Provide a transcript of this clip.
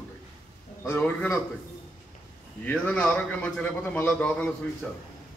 అది ఎవరికైనా వస్తాయి. ఏదైనా ఆరోగ్యం మంచిగా లేకపోతే మళ్ళీ దవాఖానలో చూపించాలి.